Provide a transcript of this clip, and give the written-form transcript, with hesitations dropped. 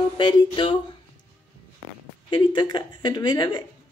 Perrito. Perrito acá. A ver, mira, ve.